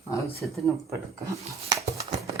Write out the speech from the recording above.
ആവശ്യത്തിന് ഉപ്പെടുക്കാം.